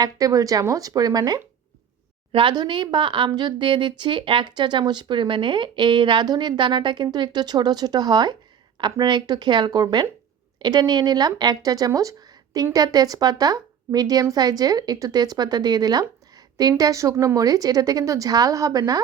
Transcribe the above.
1 table চামচ পরিমাণে। রাঁধুনি বা আমচুর দিয়ে দিচ্ছি 1 চা চামচ পরিমাণে। এই রাঁধুনির দানাটা কিন্তু একটু ছোট ছোট হয়, আপনারা একটু খেয়াল করবেন। এটা নিয়ে নিলাম 1 চা চামচ। 3টা তেজপাতা, মিডিয়াম সাইজের একটু তেজপাতা দিয়ে দিলাম। 3টা শুকনো মরিচ, এটাতে কিন্তু ঝাল হবে না।